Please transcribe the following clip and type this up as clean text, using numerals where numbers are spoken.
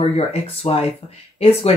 Or your ex-wife is going